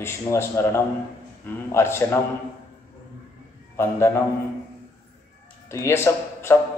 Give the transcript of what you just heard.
विष्णु स्मरणम, अर्चनम, वंदनम, तो ये सब।